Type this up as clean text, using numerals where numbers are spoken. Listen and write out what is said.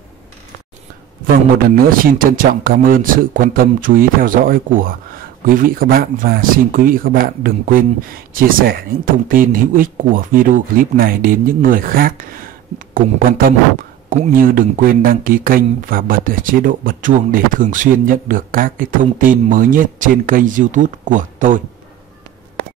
Vâng, một lần nữa xin trân trọng cảm ơn sự quan tâm chú ý theo dõi của quý vị các bạn, và xin quý vị các bạn đừng quên chia sẻ những thông tin hữu ích của video clip này đến những người khác cùng quan tâm, cũng như đừng quên đăng ký kênh và bật ở chế độ bật chuông để thường xuyên nhận được các cái thông tin mới nhất trên kênh YouTube của tôi.